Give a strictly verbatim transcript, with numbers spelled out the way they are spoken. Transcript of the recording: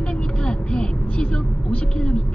삼백 미터 앞에 시속 오십 킬로미터.